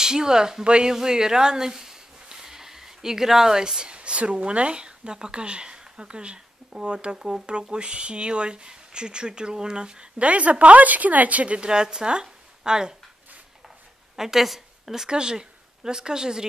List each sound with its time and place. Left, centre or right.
0.0 s speech: centre
14.1 s a woman's voice: centre
15.0 s speech: right